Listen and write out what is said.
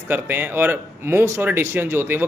करते हैं और most of the decision जो होते हैं वो।